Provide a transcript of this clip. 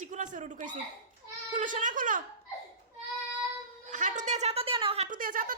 চিকুন আছে, ওর ঢুকাইছে। খুলো সোনা, খুলো। হাঁটু দিয়ে জাতা দিয়ে নাও, হাঁটু দিয়ে জাতা।